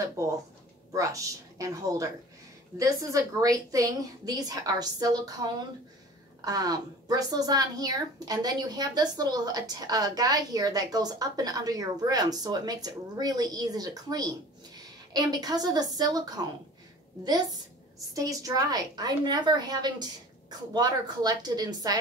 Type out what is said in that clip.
Bowl brush and holder. This is a great thing. These are silicone bristles on here, and then you have this little guy here that goes up and under your rim, so it makes it really easy to clean. And because of the silicone, this stays dry. I'm never having water collected inside.